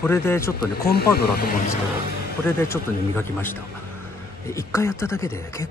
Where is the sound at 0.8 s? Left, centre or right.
Left.